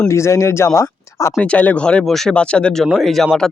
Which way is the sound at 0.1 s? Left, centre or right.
Left.